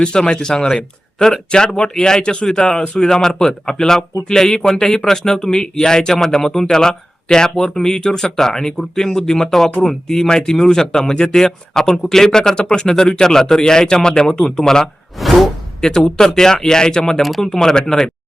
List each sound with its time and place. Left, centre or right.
0.0 s a man's voice: left
15.2 s whoosh: centre
16.0 s speech: centre